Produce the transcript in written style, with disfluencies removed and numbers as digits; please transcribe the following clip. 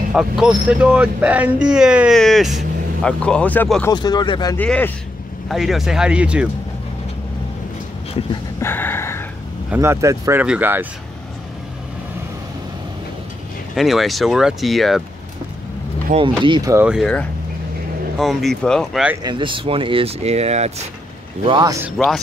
Acostador Pandillas. What's up, Acostador de Pandillas? How you doing? Say hi to YouTube. I'm not that afraid of you guys. Anyway, so we're at the Home Depot here. Home Depot, right? And this one is at Ross.